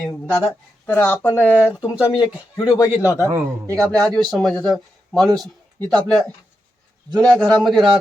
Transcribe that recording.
दादा, तर आपण तुमचा मी एक व्हिडिओ बघितला होता. हो. एक आपल्या आदिवासी समाजाचा माणूस इथं आपल्या जुन्या घरामध्ये राहत.